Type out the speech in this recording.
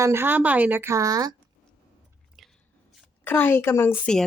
5ใบนะคะ ใครกำลังเสีย